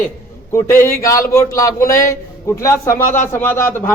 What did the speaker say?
कुठेही गालबोट लागू नये, कुठल्या समाजात.